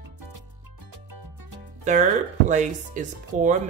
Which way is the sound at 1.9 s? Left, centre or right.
Centre.